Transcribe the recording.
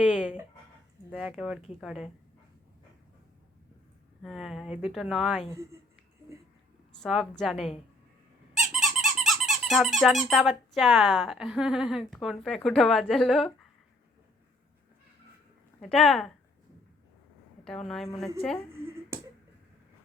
দেখ এবার কি করে। হ্যাঁ, এই দুটো নয়, সব জানে, সব জানতা বাচ্চা। কোন প্যাকুটা বাজালো? এটা, এটাও নয় মনে হচ্ছে।